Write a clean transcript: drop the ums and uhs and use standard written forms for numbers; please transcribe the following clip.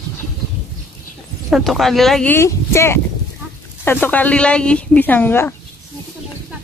Satu kali lagi, Cek. Satu kali lagi, bisa nggak?